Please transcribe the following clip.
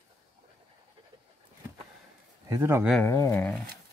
얘들아, 왜?